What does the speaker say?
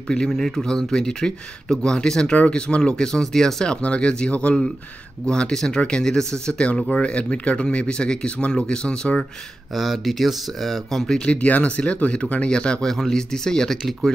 Preliminary 2023। তো গুৱাহাটী চেণ্টাৰৰ কিছুমান লোকেশ্যনছ দিয়া আছে। আপোনালোকে যিসকল গুৱাহাটী চেণ্টাৰৰ কেণ্ডিডেটছ আছে, তেওঁলোকৰ এডমিট কাৰ্ডত মে বি চাগে কিছুমান লোকেশ্যনছৰ ডিটেইলছ কমপ্লিটলি দিয়া নাছিলে। তো সেইটো কাৰণে ইয়াতে আকৌ এখন লিষ্ট দিছে, ইয়াতে ক্লিক কৰিলে।